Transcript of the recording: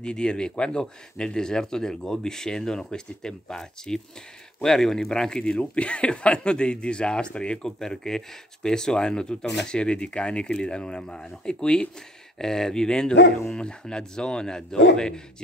Di dirvi, quando nel deserto del Gobi scendono questi tempacci, poi arrivano i branchi di lupi e fanno dei disastri, ecco perché spesso hanno tutta una serie di cani che gli danno una mano. E qui, vivendo in una zona dove ci